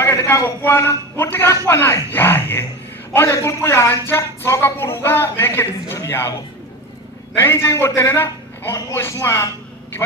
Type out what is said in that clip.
Agende kagokwana, gotiga akwana yaye. Onye tori koyancha, soka koruga, make a decision yago. Na inche ngotenena, Mheshimiwa.